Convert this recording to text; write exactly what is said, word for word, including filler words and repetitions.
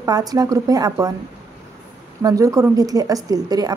पाच लाख रुपये आपण मंजूर करून घेतले असतील तरी.